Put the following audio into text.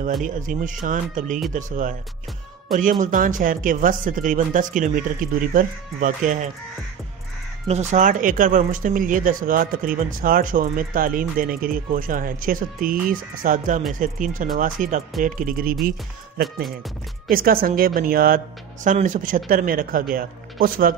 वाली अज़ीमुश्शान तबलीगी दरसगाह है और ये मुल्तान शहर के वस्त से तकरीबन 10 किलोमीटर की दूरी पर वाक़ है। 960 एकड़ पर मुश्तमिल ये दरसगाह तकरीबन 60 शोबों में तालीम देने के लिए कोशां है। 630 असातिज़ा में से 389 डॉक्टरेट की डिग्री भी रखते हैं। इसका संग बुनियाद सन 1975 में रखा गया। उस वक्त।